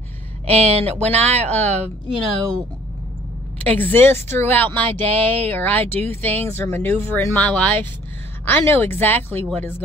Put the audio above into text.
And when I, exist throughout my day, or I do things or maneuver in my life, I know exactly what is